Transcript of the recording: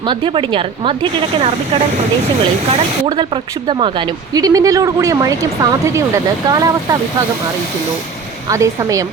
മധ്യ പടിഞ്ഞാറൻ, മധ്യകിഴക്കൻ അറബിക്കടൽ പ്രദേശങ്ങളിൽ കടൽ കൂടുതൽ പ്രക്ഷുബ്ധമാകാനും ഇടിമിന്നലോടുകൂടിയ മഴയ്ക്കും സാധ്യതയുണ്ടെന്ന് കാലാവസ്ഥാ വിഭാഗം അറിയിക്കുന്നു. അതേസമയം